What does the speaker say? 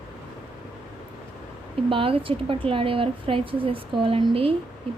ఇవి బాగా చిటపట్లాడే వరకు ఫ్రై చేసేసుకోవాలండి.